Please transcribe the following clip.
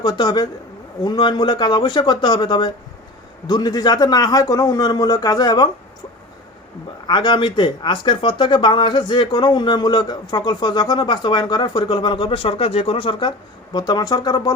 করতে হবে। উন্নয়নমূলক কাজ অবশ্যই করতে হবে, তবে দুর্নীতি যাতে না হয় কোনো উন্নয়নমূলক কাজে। এবং আগামীতে আজকের পর থেকে বাংলাদেশে যে কোনো উন্নয়নমূলক প্রকল্প যখন বাস্তবায়ন করার পরিকল্পনা করবে সরকার, যে কোনো সরকার, বর্তমান সরকার।